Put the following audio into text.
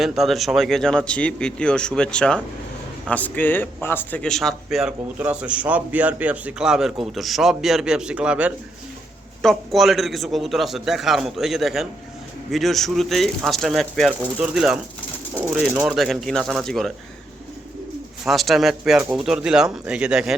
তাদের সবাইকে জানাচ্ছি প্রীতি ও শুভেচ্ছা। আজকে 5 থেকে 7 পেয়ার কবুতর আছে, সব বিআরপিএফসি ক্লাবের কবুতর, সব বিআরপিএফসি ক্লাবের টপ কোয়ালিটির কিছু কবুতর আছে দেখার মতো। এই যে দেখেন, ভিডিওর শুরুতেই ফার্স্ট টাইম এক পেয়ার কবুতর দিলাম। ওরে নর দেখেন কি নাচানাচি করে। ফার্স্ট টাইম এক পেয়ার কবুতর দিলাম, এই যে দেখেন।